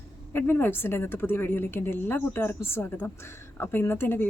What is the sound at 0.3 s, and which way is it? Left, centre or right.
A woman's voice, left.